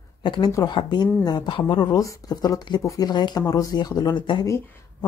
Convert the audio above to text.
لكن انتوا لو حابين تحمروا الرز بتفضلوا تقلبوا فيه لغاية لما الرز ياخد اللون الذهبي.